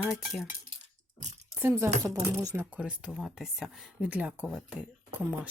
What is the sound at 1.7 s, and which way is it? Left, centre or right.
Speech, right.